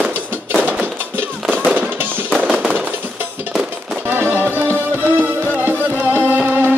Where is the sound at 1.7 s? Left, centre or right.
Right.